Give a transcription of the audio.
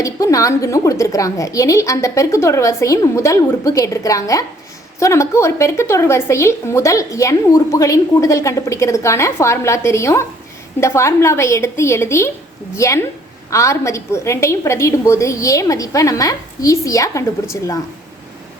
மதிப்பு 4ன்னு கொடுத்துருக்குறாங்க. எனில் அந்த பெருக்கு தொடர் வரிசையின் முதல் உறுப்பு கேட்டிருக்கிறாங்க. ஸோ நமக்கு ஒரு பெருக்கு தொடர் வரிசையில் முதல் n உறுப்புகளின் கூடுதல் கண்டுபிடிக்கிறதுக்கான ஃபார்முலா தெரியும். இந்த ஃபார்முலாவை எடுத்து எழுதி n r மதிப்பு ரெண்டையும் பிரதியிடும்போது ஏ மதிப்பை நம்ம ஈஸியாக கண்டுபிடிச்சிடலாம்.